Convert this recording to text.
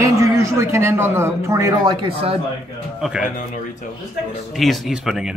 And you usually can end on the tornado, like I said. Okay. I know Norito. He's putting it.